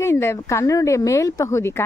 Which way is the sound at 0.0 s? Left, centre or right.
Left.